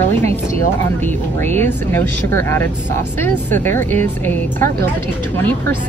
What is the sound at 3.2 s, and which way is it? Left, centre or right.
Speech, centre.